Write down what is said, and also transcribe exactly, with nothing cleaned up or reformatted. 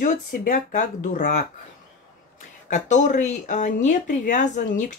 Ведет себя как дурак, который не привязан ни к